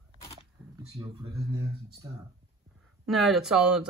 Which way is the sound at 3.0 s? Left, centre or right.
Centre.